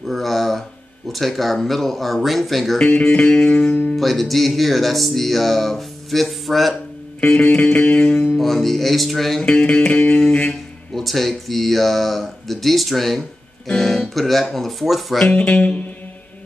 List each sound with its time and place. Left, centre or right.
0.0 s speech: centre
2.8 s music: left
3.9 s speech: centre
7.4 s music: left
8.0 s speech: centre
9.4 s music: left
11.0 s speech: centre
15.3 s music: left